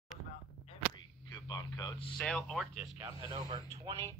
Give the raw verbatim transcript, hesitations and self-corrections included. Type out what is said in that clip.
About every coupon code, sale or discount at over twenty.